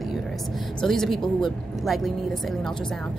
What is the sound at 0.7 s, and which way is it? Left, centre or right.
A woman's voice, centre.